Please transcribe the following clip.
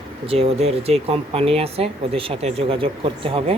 যে ওদের যে কোম্পানি আছে ওদের সাথে যোগাযোগ করতে হবে।